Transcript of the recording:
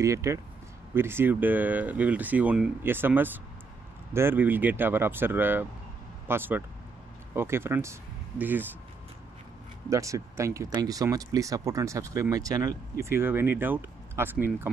Created. We will receive one SMS. There we will get our Apsar password. Okay friends, that's it. Thank you so much. Please support and subscribe my channel. If you have any doubt, ask me in comment.